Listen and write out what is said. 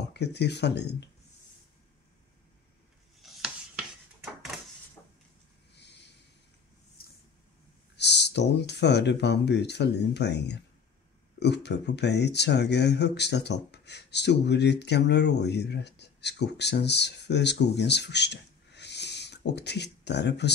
Till Falin. Stolt förde Bambi ut Falin på ängen. Uppe på bergets höga högsta topp stod det gamla rådjuret, skogens furste, och tittade på.